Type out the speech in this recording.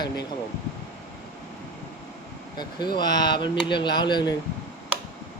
หนึ่งครับผม ก็คือว่ามันมีเรื่องราวเรื่องหนึ่ง